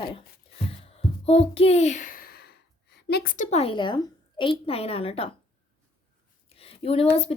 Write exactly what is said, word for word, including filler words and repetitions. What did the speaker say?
Okay, next pile eight nine ആണ് കേട്ടോ. Universe.